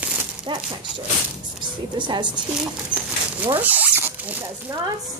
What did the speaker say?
That texture. Let's see if this has teeth. Works. It does not.